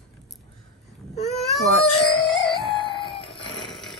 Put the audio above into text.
Watch.